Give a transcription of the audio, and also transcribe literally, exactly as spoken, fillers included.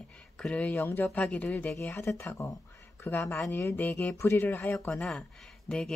그를 영접하기를 네게 하듯하고 그가 만일 네게 불의를 하였거나 네게.